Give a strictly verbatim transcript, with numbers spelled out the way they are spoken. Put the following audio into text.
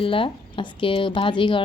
আজকে ভাজি।